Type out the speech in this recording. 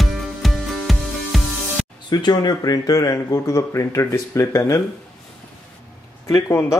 Switch on your printer and go to the printer display panel. Click on the